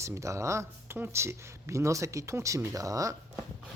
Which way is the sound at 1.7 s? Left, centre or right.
Right.